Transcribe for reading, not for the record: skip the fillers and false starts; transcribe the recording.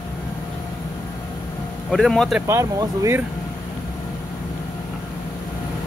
Ahorita me voy a trepar, me voy a subir.